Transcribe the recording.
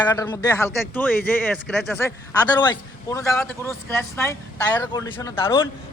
জায়গাটার মধ্যে হালকা একটু এই যে স্ক্র্যাচ আছে, আদারওয়াইজ কোনো জায়গাতে কোনো স্ক্র্যাচ নাই। টায়ারের কন্ডিশনও দারুণ।